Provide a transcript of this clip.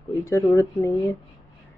कोई ज़रूरत नहीं है।